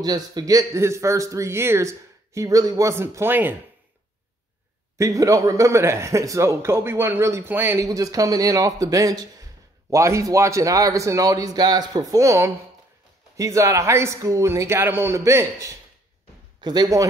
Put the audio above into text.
Just forget his first 3 years, he really wasn't playing. People don't remember that. So Kobe wasn't really playing. He was just coming in off the bench while he's watching Iverson and all these guys perform. He's out of high school and they got him on the bench because they want